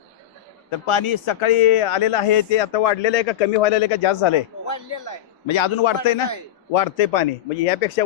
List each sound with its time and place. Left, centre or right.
0.7 s speech: left
4.7 s a sound: left
5.5 s speech: left
6.7 s speech: left